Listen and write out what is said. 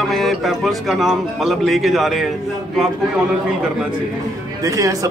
में पेपर्स का नाम मतलब लेके जा रहे हैं, तो आपको भी ऑनर फील करना चाहिए। देखिए, सब।